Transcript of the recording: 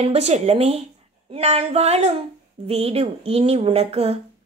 அன்பு செல்லமே, நான் வாழும் வீடு இனி உனக்கு.